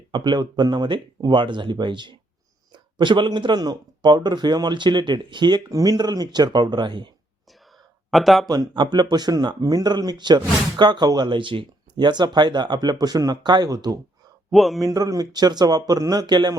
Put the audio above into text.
आपल्या उत्पन्नामध्ये वाढ झाली पाहिजे. पशुपालक मित्रांनो, पावडर फिओमॉल चिलेटेड ही एक mineral mixture powder आहे. आता आपण आपल्या पशूंना मिनरल मिक्सचर का खाऊ घालायचे, याचा फायदा आपल्या पशूंना काय होतो व मिनरल मिक्सचरचा वापर न केल्यामुळे.